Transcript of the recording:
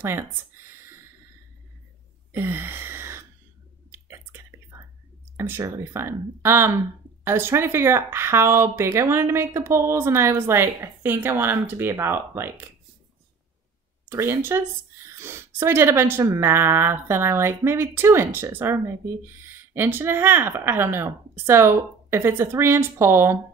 plants. It's gonna be fun. I'm sure it'll be fun. I was trying to figure out how big I wanted to make the poles, and I was like, I think I want them to be about like 3 inches. So I did a bunch of math, and I like maybe 2 inches or maybe inch and a half. I don't know. So if it's a 3-inch pole,